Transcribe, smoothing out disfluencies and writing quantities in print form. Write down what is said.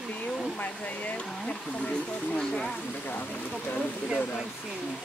Viu, mas aí o tempo começou a fechar, a gente ficou muito tempo lá em cima.